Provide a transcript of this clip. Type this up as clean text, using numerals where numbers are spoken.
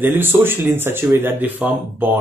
They live socially in such a way that they form bonds.